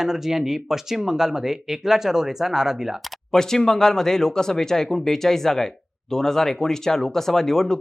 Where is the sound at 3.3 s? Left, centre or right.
Centre.